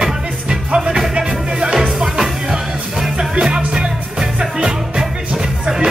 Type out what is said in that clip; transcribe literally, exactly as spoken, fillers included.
Palace. How many them today I just man with the knowledge. Say we have strength, say we have courage, say we.